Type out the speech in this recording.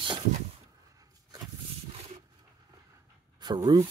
Farouk.